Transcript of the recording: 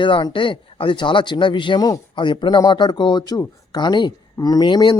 అంటే అది చాలా చిన్న విషయము, అది ఎప్పుడైనా మాట్లాడుకోవచ్చు. కానీ మేమేం.